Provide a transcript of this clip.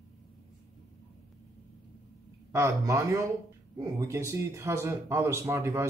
Add manual. We can see it has another smart device.